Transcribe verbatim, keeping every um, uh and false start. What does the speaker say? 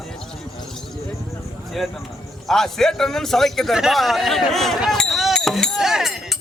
ಆ சேட்டண்ணன் சபைக்கு தர்பார்.